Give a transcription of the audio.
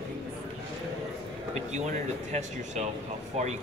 But you wanted to test yourself how far you